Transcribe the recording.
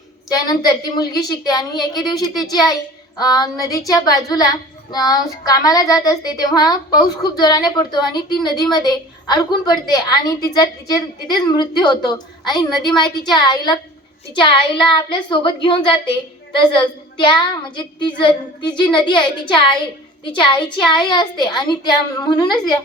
त्यानंतर ती मुलगी शिकते आणि एके दिवशी तिची आई नदीच्या बाजूला कामाला जात असते, तेव्हा पाऊस खूप जोराने पडतो आणि ती नदीमध्ये अडकून पडते आणि तिचा तिथेच मृत्यू होतो. आणि नदी माई तिच्या आईला आपल्यासोबत घेऊन जाते. तसंच त्या म्हणजे ती जी नदी आहे तिच्या आईची आई असते आणि त्या म्हणूनच.